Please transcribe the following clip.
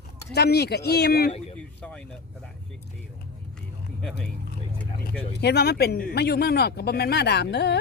จำนี่ก็อิ่ม Why would you sign up for that shit deal? You know what I mean? Because เห็นว่ามันเป็นมาอยู่เมืองนอกก็บ่แม่นมาดามเด้อ